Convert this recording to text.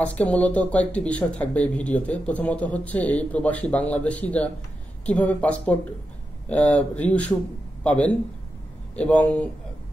আজকে মূলত কয়েকটি বিষয় থাকবে এই ভিডিওতে। প্রথমত হচ্ছে এই প্রবাসী বাংলাদেশিরা কিভাবে পাসপোর্ট রিইস্যু পাবেন এবং